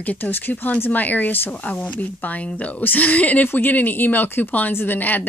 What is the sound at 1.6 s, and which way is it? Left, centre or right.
Speech, left.